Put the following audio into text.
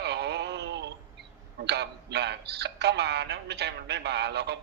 โอ้โห มันก็นะก็มานะไม่ใช่มันไม่มาเราก็